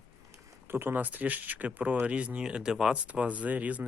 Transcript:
Тут у нас трішечки про різні дивацтва з різних.